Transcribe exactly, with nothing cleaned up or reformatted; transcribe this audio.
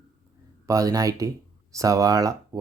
അപ്പോൾ അതിനായിട്ട് സവാള.